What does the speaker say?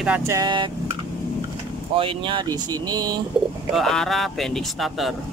Kita cek poinnya di sini ke arah bendix starter.